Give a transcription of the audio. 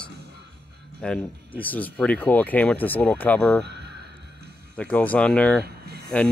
And this is pretty cool. It came with this little cover that goes on there. And